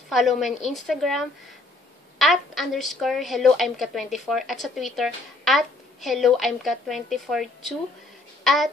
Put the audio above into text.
Follow me on Instagram @_helloimka24 at sa Twitter @helloimka242 at.